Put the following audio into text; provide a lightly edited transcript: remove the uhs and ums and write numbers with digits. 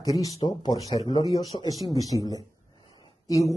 Cristo, por ser glorioso, es invisible.